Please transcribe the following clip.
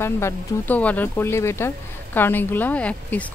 পারেন, বাট দ্রুত অর্ডার করলে বেটার, কারণ এগুলো এক পিস।